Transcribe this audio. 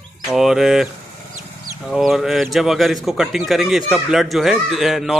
और जब अगर इसको कटिंग करेंगे इसका ब्लड जो है।